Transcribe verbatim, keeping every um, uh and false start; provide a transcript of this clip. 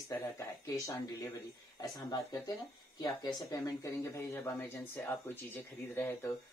तरह का है, cash on delivery. ऐसा हम बात करते हैं ना कि आप कैसे पेमेंट करेंगे भाई जब अमेजन से आप कोई चीजें खरीद रहे हैं तो।